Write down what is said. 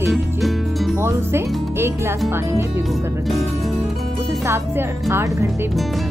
ले लीजिए और उसे एक गिलास पानी में भिगो कर रख दीजिए। उसे 7 से 8 घंटे।